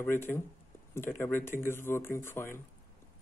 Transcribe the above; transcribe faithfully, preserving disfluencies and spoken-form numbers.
Everything, that everything is working fine.